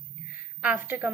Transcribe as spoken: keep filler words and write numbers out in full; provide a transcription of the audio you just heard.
After